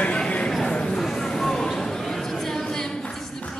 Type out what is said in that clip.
To tell them what is the